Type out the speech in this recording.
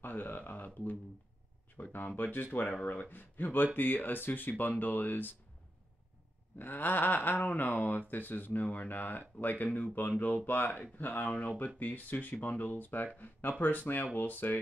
Blue Joy-Con, but just whatever, really. But the Sushi bundle is, I don't know if this is new or not, like a new bundle, but I don't know. But the sushi bundle's back. Now, personally, I will say